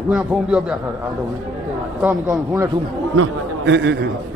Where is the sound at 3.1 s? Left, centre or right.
Right.